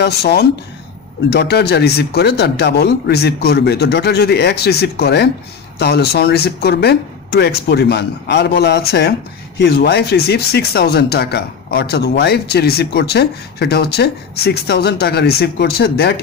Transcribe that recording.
Son daughter যা receive করে তার ডাবল রিসিভ করবে। তো ডটার যদি এক্স রিসিভ করে, তাহলে সন রিসিভ করবে 2x পরিমাণ। আর বলা আছে his wife receive 6,000 টাকা, অর্থাৎ ওয়াইফ যে রিসিভ করছে সেটা হচ্ছে 6,000 টাকা রিসিভ করছে। দ্যাট.